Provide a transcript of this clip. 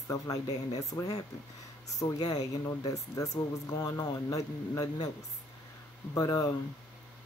Stuff like that, and that's what happened. So yeah, you know, that's what was going on. Nothing else. But.